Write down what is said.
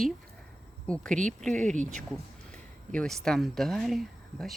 Укріплює річку. І ось там далі, бачите,